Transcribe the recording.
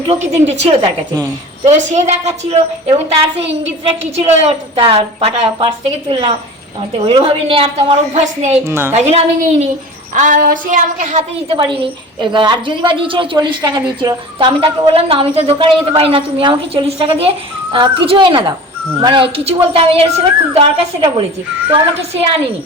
দুটো কি তিনটে ছিল তার কাছে। তো সে দেখাচ্ছিল এবং তার সেই ইঙ্গিতটা কী ছিল, তার পার্স থেকে তুললাম। তো ওইভাবে নেওয়ার তো আমার অভ্যাস নেই, তাই জন্য আমি নিইনি। আর সে আমাকে হাতে দিতে পারিনি। এবার আর যদি বা দিয়েছিল 40 টাকা দিয়েছিল, তো আমি তাকে বললাম না আমি তো দোকানে যেতে পারি না, তুমি আমাকে 40 টাকা দিয়ে কিছু এনে দাও। মানে কিছু বলতে আমি যেটা সেটা খুব দরকার সেটা বলেছি, তো আমাকে সে আনিনি।